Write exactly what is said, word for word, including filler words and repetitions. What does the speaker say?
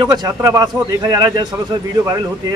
का छात्रावास हो देखा जा रहा है, जब समय समय वीडियो वायरल होती है।